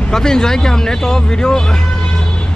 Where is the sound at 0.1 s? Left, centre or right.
Centre.